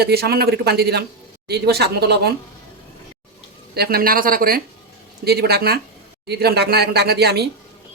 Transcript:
দিয়ে সামান্য করে একটু পানি দিয়ে দিলাম। দিয়ে দিব স্বাদ মতো লবণ। এখন আমি নাড়াচাড়া করে দিয়ে দিব ঢাকনা। দিয়ে দিলাম ঢাকনা। এখন ঢাকনা দিয়ে আমি